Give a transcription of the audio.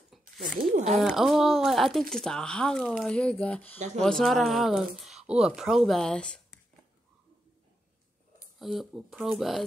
Oh, I think there's a holo right here, guys. Oh, it's not a holo. Oh, a Probopass. Oh, a Probopass.